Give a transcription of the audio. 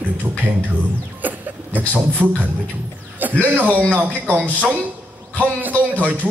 Được Chúa khen thưởng, được sống phước hạnh với Chúa. Linh hồn nào khi còn sống không tôn thờ Chúa.